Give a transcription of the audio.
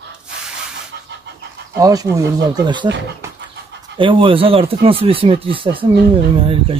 Ağaç boyuyoruz arkadaşlar. Ev boyasak artık nasıl bir simetri istersen bilmiyorum yani.